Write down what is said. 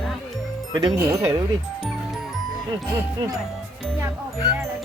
ไปดึงหูเฉยเลยดูดิ อยากออกไปแย่แล้ว